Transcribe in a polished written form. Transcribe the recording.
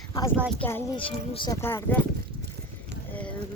Az like geldiği için bu sefer de.